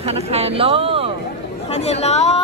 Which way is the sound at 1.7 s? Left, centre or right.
Left.